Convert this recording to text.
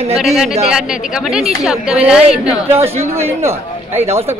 කරගන්න දෙයක් නැතිකමට නිශ්ශබ්ද වෙලා ඉන්නවා. නිශ්චලව ඉන්නවා. ඇයි දවසක්.